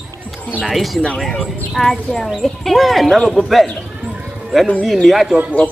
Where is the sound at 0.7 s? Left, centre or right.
Centre.